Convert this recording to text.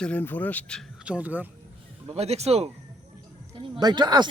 Rain forest চমৎকার। বাবা দেখছো? বাইকটা।